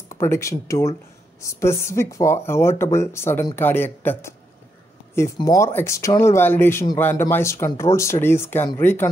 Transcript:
Prediction tool specific for avertable sudden cardiac death. If more external validation randomized control studies can